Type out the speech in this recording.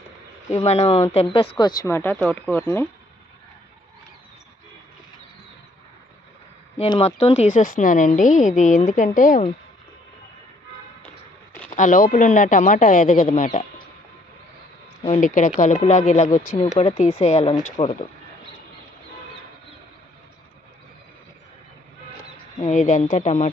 ఇవి మనం తెంపేసుకోవచ్చు అన్నమాట తోటకూరని. నేను మొత్తం తీసేస్తున్నానండి ఇది, ఎందుకంటే ఆ లోపల ఉన్న టమాటా ఎదగదన్నమాట. ఇక్కడ కలుపులాగా ఇలాగ వచ్చినవి కూడా తీసేయాలి, ఉంచకూడదు. ఇదంతా టమాటా.